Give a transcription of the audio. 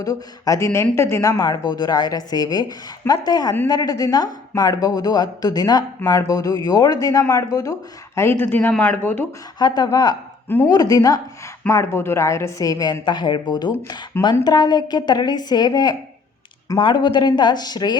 18 ದಿನ ಮಾಡ್ಬೋದು ರಾಯರ ಸೇವೆ. ಮತ್ತು 12 ದಿನ ಮಾಡಬಹುದು, 10 ದಿನ ಮಾಡ್ಬೋದು, 7 ದಿನ ಮಾಡ್ಬೋದು, 5 ದಿನ ಮಾಡ್ಬೋದು ಅಥವಾ 3 ದಿನ ಮಾಡ್ಬೋದು ರಾಯರ ಸೇವೆ ಅಂತ ಹೇಳ್ಬೋದು. ಮಂತ್ರಾಲಯಕ್ಕೆ ತೆರಳಿ ಸೇವೆ ಮಾಡುವುದರಿಂದ.